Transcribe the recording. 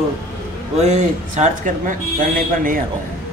वो ये सर्च करने पर नहीं आता है।